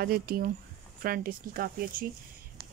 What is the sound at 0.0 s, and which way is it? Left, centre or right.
Speech, right.